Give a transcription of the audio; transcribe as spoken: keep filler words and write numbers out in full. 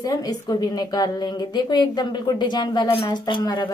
हम इसको भी निकाल लेंगे। देखो एकदम बिल्कुल डिजाइन वाला नाश्ता हमारा।